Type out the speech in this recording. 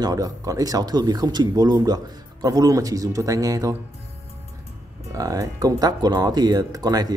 Nhỏ được, còn X6 thường thì không chỉnh volume được. Còn volume mà chỉ dùng cho tai nghe thôi. Đấy, công tắc của nó thì con này thì.